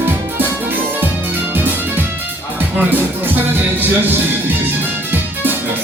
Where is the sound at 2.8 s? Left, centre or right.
Right.